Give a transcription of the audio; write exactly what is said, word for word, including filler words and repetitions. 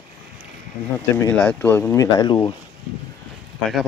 มันน่าจะมีหลายตัวมันมีหลายรู ไปครับ